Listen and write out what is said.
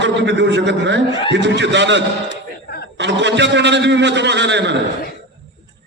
तुम्ही देऊ शकत नाही, ही तुमची दानत. आणि कोणत्या तोंडाने तुम्ही मत मागायला येणार आहे?